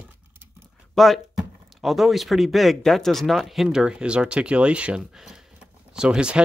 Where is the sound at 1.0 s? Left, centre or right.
Centre.